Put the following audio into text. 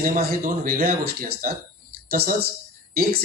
Cinema हे दोन वेगळ्या गोष्टी असतात. तसंच एक.